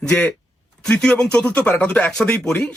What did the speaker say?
যে তৃতীয় এবং চতুর্থ প্যারাটা দুটো একসাথেই পড়ি।